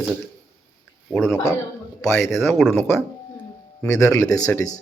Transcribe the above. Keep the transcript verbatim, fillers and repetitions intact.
ओढू नका पाय त्याचा, ओढू नका. मी धरलं त्याच्यासाठीच.